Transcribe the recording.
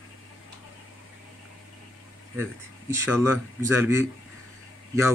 Evet, inşallah güzel bir yavru.